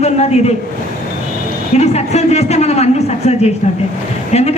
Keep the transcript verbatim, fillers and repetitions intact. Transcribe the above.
ఉన్నది ఇదే. ఇది సక్సెస్ చేస్తే మనం అన్ని సక్సెస్ చేసినట్టే. ఎందుకంటే.